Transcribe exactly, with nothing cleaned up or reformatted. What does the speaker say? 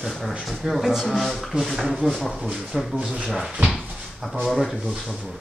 Так хорошо пел, а, а кто-то другой похуже. Тот был зажат, а Паваротти был свободен.